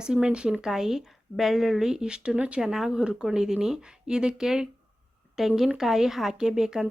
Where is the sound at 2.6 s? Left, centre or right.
Centre.